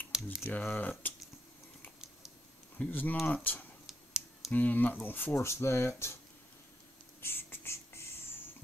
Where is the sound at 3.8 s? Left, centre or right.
Centre.